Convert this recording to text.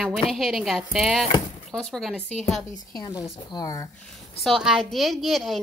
I went ahead and got that. Plus, we're going to see how these candles are. So I did get a